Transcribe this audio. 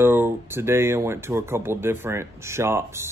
So today I went to a couple different shops.